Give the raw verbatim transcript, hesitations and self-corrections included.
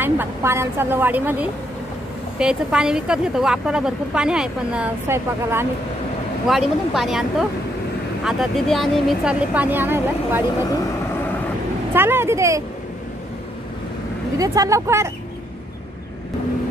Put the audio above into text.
आम्ही पाण्याला चाललो वाडीमध्ये. प्यायचं पाणी विकत घेतो, वापरायला भरपूर पाणी आहे, पण स्वयंपाकाला आम्ही वाडीमधून पाणी आणतो. आता दीदी आणि मी चालले पाणी आणायला वाडीमध्ये. चाल दिदे, दिदे चाल लवकर.